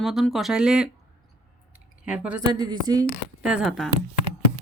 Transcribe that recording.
মতন কষাইলে এরপরে যা দিয়ে দিছি তেজপাতা।